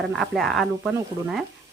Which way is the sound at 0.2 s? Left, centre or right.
Centre.